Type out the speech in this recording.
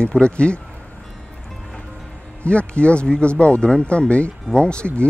Por aqui. E aqui as vigas baldrame também vão seguindo.